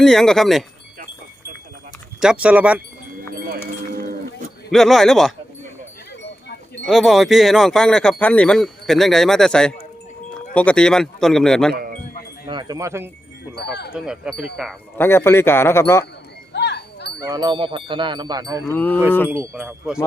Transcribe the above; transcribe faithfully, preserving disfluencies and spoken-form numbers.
นี่หยังก็ครับนี่ จับสารบัด เลือดร้อยหรือบ่ เออบอกให้พี่ให้น้องฟังนะครับพันธุ์นี่มันเป็นยังไงมาแต่ใส ปกติมันต้นกำเนิดมัน น่าจะมาถึงพุ่นละครับถึงแอฟริกาพุ่นละครับ ทั้งแอฟริกาเนาะครับเนาะ แต่ว่าเรามาพัฒนาน้ำบานเฮา อืม เพื่อส่งลูกนะครับเพื่อ